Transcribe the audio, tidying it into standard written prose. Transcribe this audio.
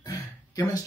Chemistry.